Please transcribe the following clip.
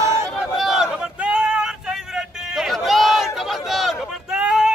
ఖబర్దార్ సైదిరెడ్డి, ఖబర్దార్.